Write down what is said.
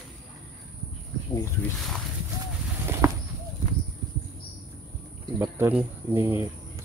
Ini switch button ini.